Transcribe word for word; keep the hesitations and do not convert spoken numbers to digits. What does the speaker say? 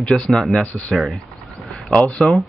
Just not necessary. Also,